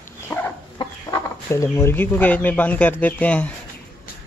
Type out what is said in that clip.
पहले मुर्गी को केज में बंद कर देते हैं।